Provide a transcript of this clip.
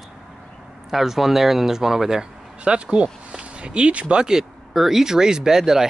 There's one there and then there's one over there. So that's cool. Each bucket or each raised bed that I